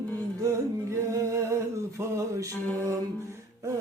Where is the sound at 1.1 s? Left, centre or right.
Right.